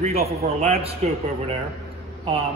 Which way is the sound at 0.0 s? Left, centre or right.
Centre.